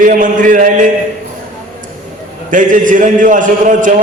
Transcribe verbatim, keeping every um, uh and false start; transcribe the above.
मंत्री राहिले. त्याचे चिरंजीव अशोकराव चव्हाण.